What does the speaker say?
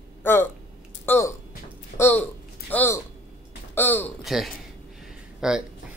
Oh, oh, oh, oh, oh. Okay. All right.